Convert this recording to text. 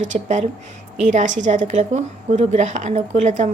చెప్పారు. ఈ రాశి జాతకులకు గురుగ్రహ అనుకూలత.